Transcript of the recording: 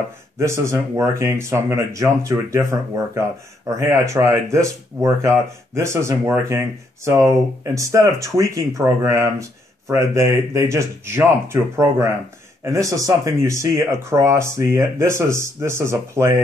This isn't working, so I'm going to jump to a different workout. Or, hey, I tried this workout, this isn't working. So instead of tweaking programs, Fred, they just jump to a program. And this is something you see across the, this is a play.